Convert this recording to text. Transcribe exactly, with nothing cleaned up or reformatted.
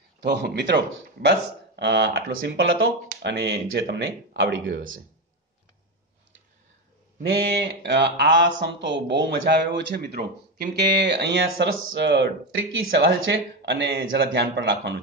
તો મિત્રો, બસ આટલો સિમ્પલ હતો અને જે તમને આવડી ગયો હશે. ને આ સમ તો બહુ મજા આવે એવો છે મિત્રો, કેમ કે અહીંયા સરસ ટ્રિકી સવાલ છે અને જરા ધ્યાન પણ રાખવાનું.